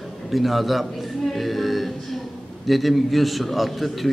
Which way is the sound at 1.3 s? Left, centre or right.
Centre.